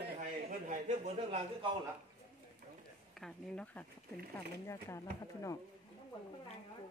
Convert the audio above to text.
เพิ่นให้เทั้งบนเทั้งล่างคือเก่าล่ะ ค่ะ นี่เนาะค่ะ เป็นภาพบรรยากาศเนาะค่ะพี่น้อง